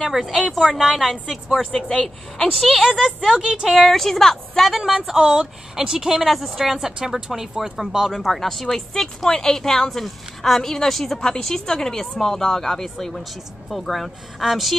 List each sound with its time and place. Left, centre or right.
0.0 s speech: centre
1.8 s speech: centre
2.8 s speech: centre
3.7 s speech: centre
4.6 s speech: centre
5.8 s speech: centre
8.1 s speech: centre
9.8 s speech: centre